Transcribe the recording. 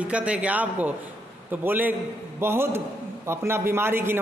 दिक्कत है क्या आपको? तो बोले बहुत अपना बीमारी।